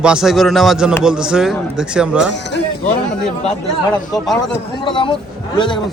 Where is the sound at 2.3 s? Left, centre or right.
Left.